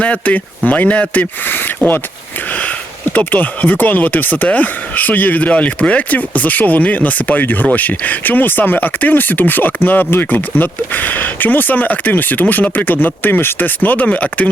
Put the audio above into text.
Майнети. От. Тобто виконувати все те, що є від реальних проєктів, за що вони насипають гроші. Чому саме активності? Тому що, наприклад, чому саме активності? Тому що, наприклад, над тими ж тестнодами активності.